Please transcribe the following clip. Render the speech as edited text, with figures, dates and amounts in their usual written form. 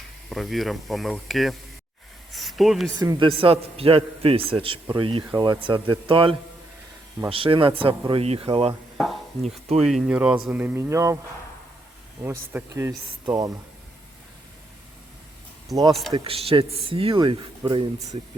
Провіримо помилки. 185 тисяч проїхала ця деталь. Машина ця проїхала. Ніхто її ні разу не міняв. Ось такий стан. Пластик ще цілий, в принципі.